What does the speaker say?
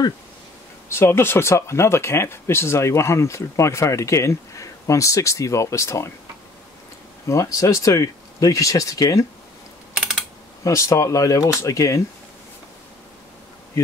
So I've just hooked up another cap. This is a 100 microfarad again, 160 volt this time. Right, so let's do leakage test again. I'm going to start low levels again.